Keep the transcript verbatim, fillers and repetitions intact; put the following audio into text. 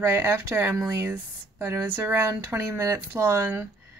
right after Emily's, but it was around twenty minutes long.